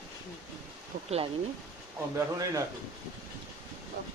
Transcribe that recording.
ભૂખ લાગી ને. બેઠું નહીં નાખ્યું.